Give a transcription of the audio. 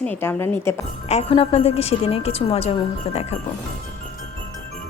এটা আমরা নিতে পারি। এখন আপনাদেরকে সেদিনের কিছু মজার মুহূর্ত দেখাবো।